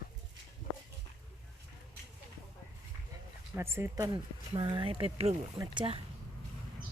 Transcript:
มาซื้อต้นไม้ไปปลูกนะจ๊ะ